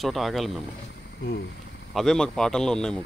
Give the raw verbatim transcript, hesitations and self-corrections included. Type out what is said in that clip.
చోట ఆగాలి మేము. అవే మాకు పాఠంలో ఉన్నాయి.